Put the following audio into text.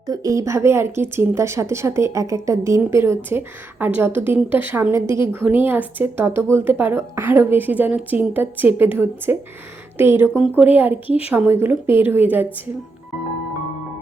তো এইভাবে আর কি চিন্তার সাথে সাথে এক একটা দিন পেরোচ্ছে, আর যত দিনটা সামনের দিকে ঘনিয়ে আসছে তত বলতে পারো আরও বেশি যেন চিন্তা চেপে ধরছে। তো এইরকম করে আর কি সময়গুলো পের হয়ে যাচ্ছে।